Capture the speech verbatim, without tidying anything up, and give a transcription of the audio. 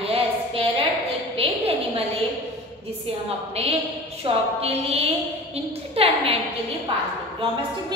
Yes, parrot एक pet animal है जिसे हम अपने शौक के लिए, इंटरटेनमेंट के लिए पालते हैं। डोमेस्टिक।